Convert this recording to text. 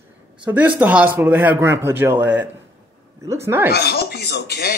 So this is the hospital they have Grandpa Joe at. It looks nice. I hope he's okay.